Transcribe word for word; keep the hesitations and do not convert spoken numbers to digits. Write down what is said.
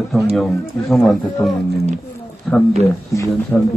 대통령, 이승만 대통령님 참배, 신년 참배.